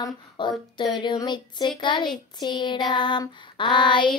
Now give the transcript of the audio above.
ഒത്തൊരുമിച്ച് കളിച്ചിടാം. ആയി.